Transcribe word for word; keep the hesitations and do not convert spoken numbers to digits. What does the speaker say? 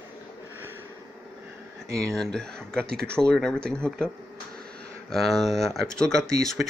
And I've got the controller and everything hooked up. Uh, I've still got the Switch.